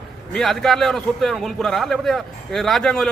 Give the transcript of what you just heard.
మీ అధికారులు ఏమైనా సొత్తు ఏమైనా కొనుక్కున్నారా, లేకపోతే రాజ్యాంగంలో?